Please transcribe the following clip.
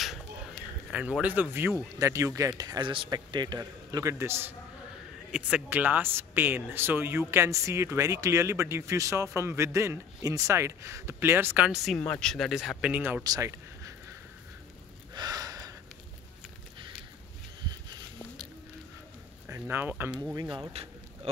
And what is the view that you get as a spectator? Look at this. It's a glass pane, so you can see it very clearly, but if you saw from within, inside, the players can't see much that is happening outside. And now I'm moving out.